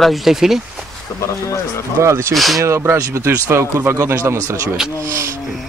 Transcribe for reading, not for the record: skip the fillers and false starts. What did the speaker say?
W tej chwili? Waldek, ciebie się nie da obrazić, bo ty już swoją kurwa godność dawno straciłeś.